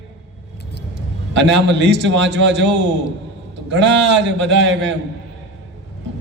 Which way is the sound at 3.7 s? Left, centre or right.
Right.